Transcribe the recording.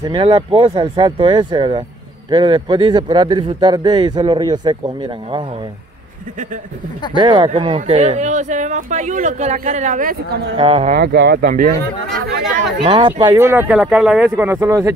Se mira la poza, el salto ese, ¿verdad? Pero después dice, podrás disfrutar de y solo ríos secos miran abajo, ¿verdad? Vea, como que... Se ve más payulo que la cara de la Bessie, como... Ajá, cabal también. Más payulo que la cara de la Bessie cuando solo se